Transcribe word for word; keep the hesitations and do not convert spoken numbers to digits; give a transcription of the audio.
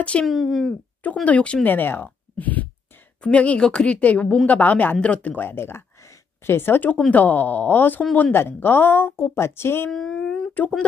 받침 조금 더 욕심내네요. 분명히 이거 그릴 때 뭔가 마음에 안 들었던 거야, 내가. 그래서 조금 더 손본다는 거, 꽃받침 조금 더.